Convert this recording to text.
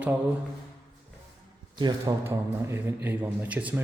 Otağı. Bu yataq otağından evin eyvanına keçmək.